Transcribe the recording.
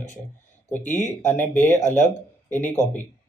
છે. તો એ અને બે અલગ એની કોપી.